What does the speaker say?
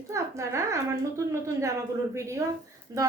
আপনারা আমার নতুন নতুন জামাগুলোর ভিডিও।